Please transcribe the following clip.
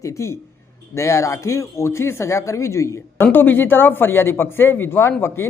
તેથી દયા રાખી ઓછી સજા કરવી જોઈએ. પરંતુ બીજી તરફ ફરિયાદી પક્ષે વિદ્વાન વકીલ.